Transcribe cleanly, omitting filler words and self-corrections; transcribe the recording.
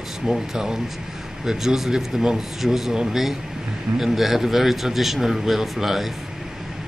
Small towns where Jews lived amongst Jews only, and they had a very traditional way of life.